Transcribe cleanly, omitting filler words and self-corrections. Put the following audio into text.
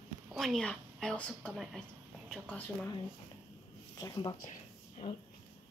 Oh, and yeah, I also got my Ice Classroom Mountain second box out.